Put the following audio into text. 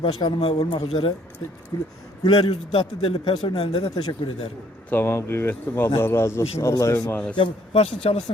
Başkanıma olmak üzere güler yüzlü tatlı dilli personeline de teşekkür ederim. Tamam kıymetlim, Allah razı olsun. Allah'a İşin rast gelsin. emanet. Ya varsın çalışsın.